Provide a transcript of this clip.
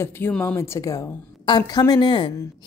A few moments ago. I'm coming in.